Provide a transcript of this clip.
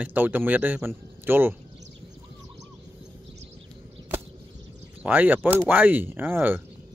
នេះតូចទៅមៀតទេមិនជុលវាយអាពៅវាយអើ។